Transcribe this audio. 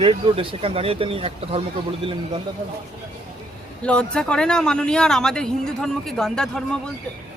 Red রোডে সেখানে দাঁড়িয়ে তিনি একটা ধর্মকে বলে দিলেন গান্দা ধর্ম। লজ্জা করে না মাননীয়? আর আমাদের হিন্দু ধর্মকে গান্দা ধর্ম বলতে?